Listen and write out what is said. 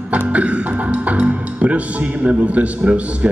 Prosím, nemluvte sprostě.